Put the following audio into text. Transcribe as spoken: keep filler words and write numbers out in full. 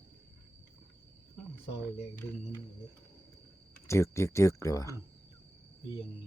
เศร้าแดกดึงมันเลย จึกจึกจึกเลยว่ะ เวียง